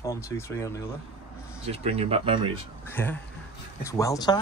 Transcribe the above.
1, 2, 3 on the other. Just bringing back memories. Yeah. It's well tight.